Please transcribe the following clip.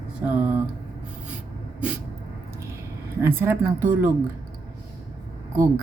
So, ang sarap ng tulog ko.